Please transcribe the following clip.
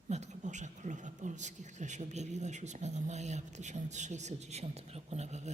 Matko Boża, Królowa Polski, która się objawiłaś 8 maja w 1610 roku na Wawelu.